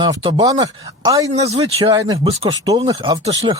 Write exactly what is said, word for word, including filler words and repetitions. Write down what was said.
Автобанах, а й на звичайних безкоштовних автошляхах.